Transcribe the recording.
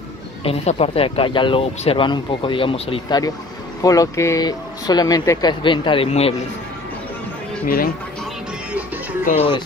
En esta parte de acá ya lo observan un poco, digamos, solitario, por lo que solamente acá es venta de muebles. Miren todo eso.